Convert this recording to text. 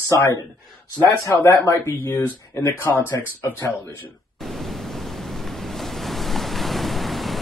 Excited. So that's how that might be used in the context of television.